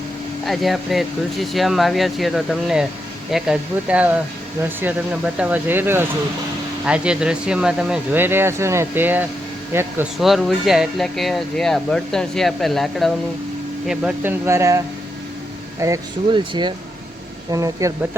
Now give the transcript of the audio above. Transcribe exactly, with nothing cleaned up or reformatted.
આજે આપણે તુલસી શ્યામ આવ્યા છીએ તો તમને એક અદ્ભુત આ દ્રશ્ય તમને બતાવવા જઈ રહ્યો છું. આ જે દ્રશ્યમાં તમે જોઈ રહ્યા છો ને તે એક સૌર ઉર્જા, એટલે કે જે આ બળતણ છે આપણે લાકડાઓનું, એ બળતણ દ્વારા આ એક ચૂલ છે એને અત્યારે બતાવ.